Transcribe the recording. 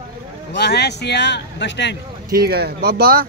वह है Siya bus stand. ठीक है बाबा।